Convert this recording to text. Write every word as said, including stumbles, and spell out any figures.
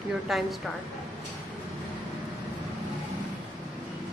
Your time start.